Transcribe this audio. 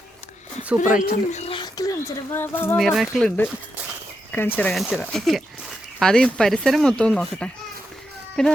സൂപ്പറായിട്ടുണ്ട്. മിറാക്കിളുണ്ട്. കാണിച്ചുതരാം, കാണിച്ചുതരാം. ഓക്കെ, അത് ഈ പരിസരം മൊത്തം നോക്കട്ടെ. പിന്നെ.